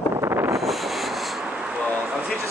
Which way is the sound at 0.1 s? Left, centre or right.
Right.